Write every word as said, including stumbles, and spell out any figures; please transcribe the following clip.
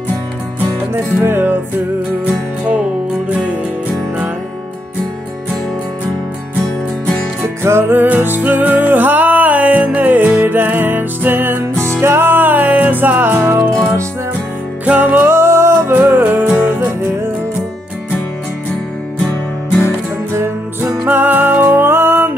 and they fell through the cold day night. The colors flew high and they danced in the sky as I watched them come over the hill. And then to my wonder,